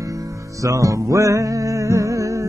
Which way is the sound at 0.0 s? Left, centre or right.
Right.